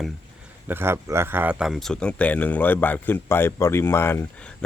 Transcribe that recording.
นะครับ ราคาต่ำสุดตั้งแต่ 100 บาทขึ้นไปปริมาณ